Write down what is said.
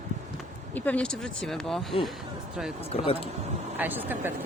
I pewnie jeszcze wrócimy, bo stroje kąpielowe. Skarpetki. A jeszcze skarpetki.